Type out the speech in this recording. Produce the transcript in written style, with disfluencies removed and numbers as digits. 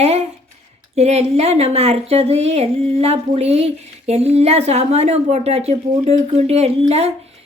இதெல்லாம் நம்ம அரைச்சது எல்லா புளி எல்லா சாமானும் போட்டாச்சு. பூண்டு கிண்டு எல்லாம்.